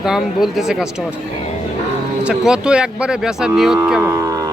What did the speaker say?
দাম বলতেছে কাস্টমার। আচ্ছা, কত একবারে বেচার নিয়ত কেমন?